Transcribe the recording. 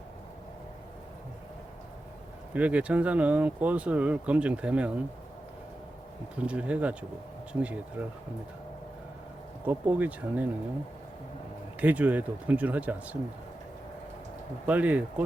이렇게 천사는 꽃을 검증되면 분주해 가지고 증식에 들어갑니다. 꽃 보기 전에는요, 대주에도 분주를 하지 않습니다. 빨리 꽃.